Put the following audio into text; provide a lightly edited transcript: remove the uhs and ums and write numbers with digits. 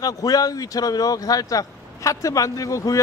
약간 고양이처럼 이렇게 살짝 하트 만들고 그 위에.